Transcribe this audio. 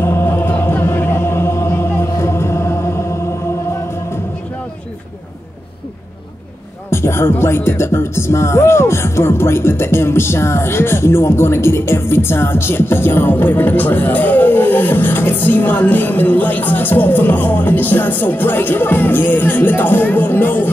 You heard right that the earth is mine. Burn bright, let the ember shine. You know I'm gonna get it every time. Champion, wearing the crown. Hey, I can see my name in lights. Spark from the heart and it shines so bright. Yeah, let the whole world know.